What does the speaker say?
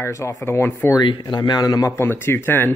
Tires off of the 140 and I mounted them up on the 210.